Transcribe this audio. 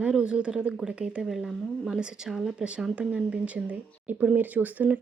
చాలా రోజుల తర్వాత గుడికైతే వెళ్ళాము. మనసు చాలా ప్రశాంతంగా అనిపించింది. ఇప్పుడు మీరు చూస్తున్న.